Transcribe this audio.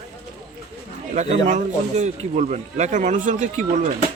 এলাকার মানুষজনকে কি বলবেন? এলাকার মানুষজনকে কি বলবেন?